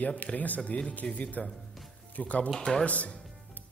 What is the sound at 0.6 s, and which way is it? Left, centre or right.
Speech, left.